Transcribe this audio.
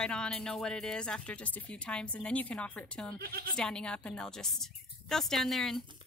Right on and know what it is after just a few times, and then you can offer it to them standing up, and they'll stand there and